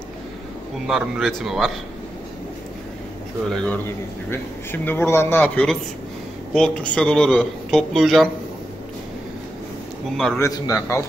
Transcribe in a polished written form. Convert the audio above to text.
Bunların üretimi var. Şöyle gördüğünüz gibi. Şimdi buradan ne yapıyoruz? Gold Tuxedo'ları toplayacağım. Bunlar üretimden kaldı.